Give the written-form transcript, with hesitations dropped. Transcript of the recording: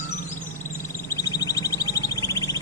(no speech)